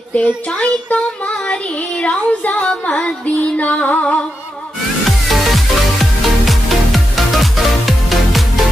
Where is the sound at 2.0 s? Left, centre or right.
Left.